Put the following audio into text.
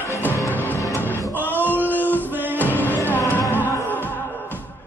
Oh, lose baby.